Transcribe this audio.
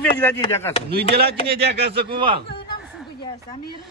Vezi de la tine de acasă. Nu-i de la tine de acasă cumva. Eu n-am șuncă de asta, mi-e.